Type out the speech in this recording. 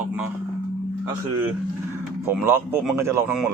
ล็อกเนาะ ก็คือ ผมล็อกปุ๊บมันก็จะล็อกทั้งหมด